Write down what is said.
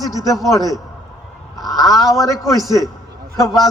ভার্সিটিতে পড়ে, আমারে কইছে।